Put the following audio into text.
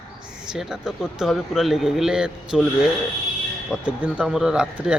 সেটা তো করতে হবে, পুরো লেগে গেলে চলবে। প্রত্যেক দিন তো আমরা রাত্রে।